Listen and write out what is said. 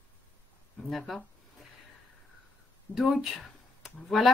D'accord? Donc, voilà.